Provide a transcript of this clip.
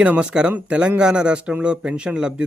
నమస్కారం. తెలంగాణ రాష్ట్రంలో పెన్షన్ లబ్ధి.